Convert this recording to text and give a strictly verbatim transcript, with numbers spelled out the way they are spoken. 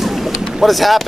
What has happened?